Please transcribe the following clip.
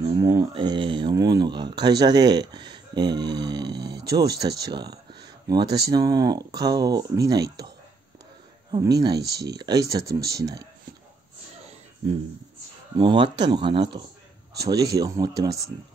思うのが、会社で、上司たちが、私の顔を見ないと。見ないし、挨拶もしない。うん。もう終わったのかなと、正直思ってます。